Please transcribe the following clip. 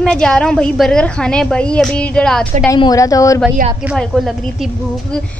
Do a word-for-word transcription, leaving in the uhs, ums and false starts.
मैं जा रहा हूँ भाई बर्गर खाने। भाई अभी रात का टाइम हो रहा था और भाई आपके भाई को लग रही थी भूख।